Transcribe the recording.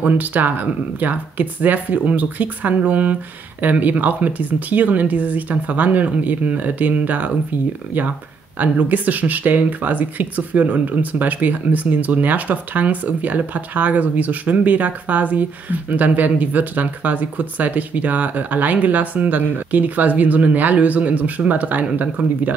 Und da ja, geht es sehr viel um so Kriegshandlungen, eben auch mit diesen Tieren, in die sie sich dann verwandeln, um eben denen da irgendwie, ja, an logistischen Stellen quasi Krieg zu führen und zum Beispiel müssen die in so Nährstofftanks irgendwie alle paar Tage, so wie so Schwimmbäder quasi. Und dann werden die Wirte dann quasi kurzzeitig wieder allein gelassen. Dann gehen die quasi wie in so eine Nährlösung in so einem Schwimmbad rein und dann kommen die wieder.